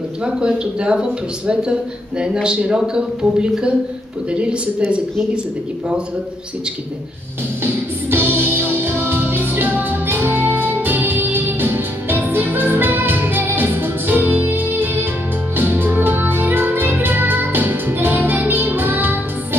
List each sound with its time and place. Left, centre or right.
0.2 s speech: centre
7.6 s music: right